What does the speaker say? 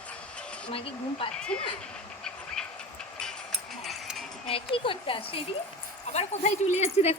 তোমাকে ঘুম পাচ্ছে না? হ্যাঁ, কি করতে আসছে এদিকে? আবার কোথায় চলে যাচ্ছে দেখো।